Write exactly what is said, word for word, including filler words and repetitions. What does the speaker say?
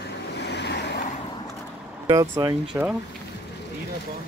Սա ինչ է։